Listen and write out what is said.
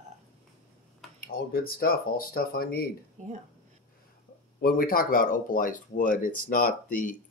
All good stuff, all stuff I need. Yeah. When we talk about opalized wood, it's not the